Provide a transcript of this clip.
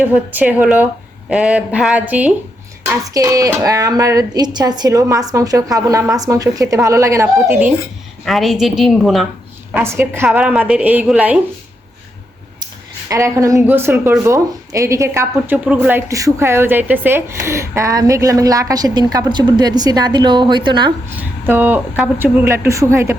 হচ্ছে হলো ভাজি। আজকে আমার ইচ্ছা ছিল মাছ মাংস খাবো না, মাছ মাংস খেতে ভালো লাগে না প্রতিদিন। আর এই যে ডিম ভুনা, আজকের খাবার আমাদের এইগুলাই। আর এখন আমি গোসল করব। এইদিকে কাপড় চোপড়গুলো একটু শুকায়ও যাইতেছে। মেঘলা মেঘলা আকাশের দিন কাপড় চোপড় ধুয়ে দিছি, না দিলেও হইতো না, তো কাপড় চোপড়গুলো একটু শুকাইতে।